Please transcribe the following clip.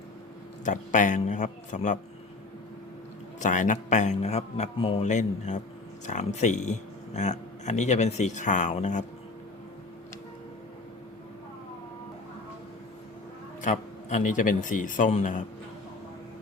ดัดแปลงนะครับสำหรับ สายนักแปลงนะครับ นักโมเล่นนะครับสามสีนะฮะอันนี้จะเป็นสีขาวนะครับ ครับ อันนี้จะเป็นสีส้มนะครับ